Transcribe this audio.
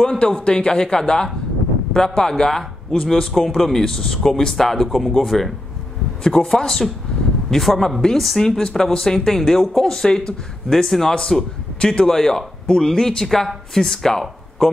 Quanto eu tenho que arrecadar para pagar os meus compromissos como Estado, como governo? Ficou fácil? De forma bem simples para você entender o conceito desse nosso título aí, ó, política fiscal.